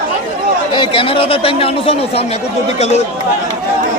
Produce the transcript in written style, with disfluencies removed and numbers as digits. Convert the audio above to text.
এই ক্যামেরাটা টাইম আনুসানো সামনে কুতুর দিকে।